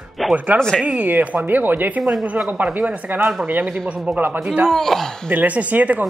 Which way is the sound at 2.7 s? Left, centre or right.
Right.